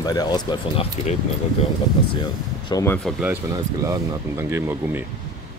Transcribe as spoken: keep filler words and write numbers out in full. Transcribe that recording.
Bei der Auswahl von acht Geräten, da sollte irgendwas passieren. Schauen wir mal im Vergleich, wenn alles geladen hat, und dann geben wir Gummi.